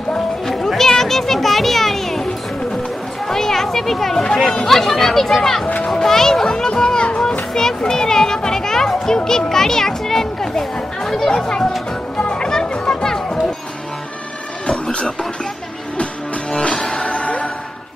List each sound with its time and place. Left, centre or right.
0.7 s children playing: centre
3.3 s a child's voice: centre
12.2 s music: left
14.7 s a sound: left
16.5 s music: centre